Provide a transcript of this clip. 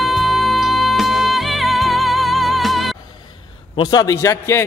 Moçada, e já que é